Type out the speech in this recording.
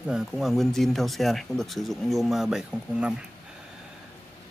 Cũng là nguyên zin theo xe này, cũng được sử dụng nhôm 7005.